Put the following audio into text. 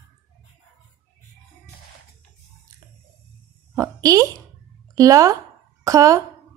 इ, ल, ख।